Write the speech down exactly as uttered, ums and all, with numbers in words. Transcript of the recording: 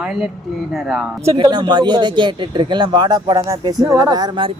Toilet கிளீனரா? Kitchen கிளம்பிட்டு மரியாதை கேட்டுட்டு இருக்கேன்ல, வாடா போடா தான் பேசுறேன், வேற மாதிரி.